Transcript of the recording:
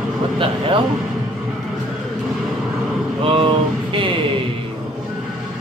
What the hell? Okay.